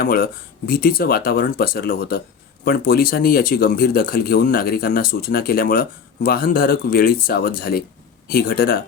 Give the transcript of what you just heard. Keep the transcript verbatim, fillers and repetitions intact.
त्यामुळं भीतीचं वातावरण पसरलं होतं. पण पोलिसांनी याची गंभीर दखल घेऊन नागरिकांना सूचना केल्यामुळं वाहनधारक वेळीच सावध झाले. ही घटना.